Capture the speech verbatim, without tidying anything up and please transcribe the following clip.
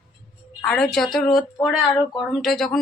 আরও যত রোদ পড়ে আরও গরমটা যখন।